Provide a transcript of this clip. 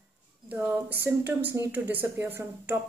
The symptoms need to disappear from top